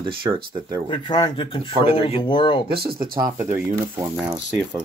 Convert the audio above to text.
The shirts that they're trying to control the world. This is the top of their uniform now. See if